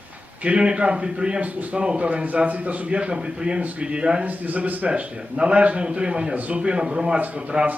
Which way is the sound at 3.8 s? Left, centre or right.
Right.